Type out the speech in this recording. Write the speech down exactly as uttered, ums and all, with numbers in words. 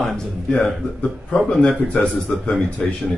And Yeah, the, the problem Netflix has is the permutation.